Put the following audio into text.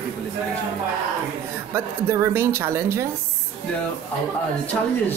People in Nigeria. But there remain challenges? The challenges.